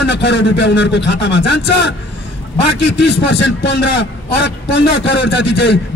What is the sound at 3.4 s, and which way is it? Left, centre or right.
A man's voice, left.